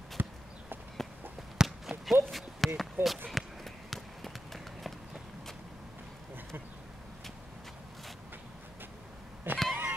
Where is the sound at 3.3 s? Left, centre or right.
Centre.